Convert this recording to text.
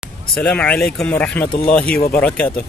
Assalamu alaikum warahmatullahi wabarakatuh.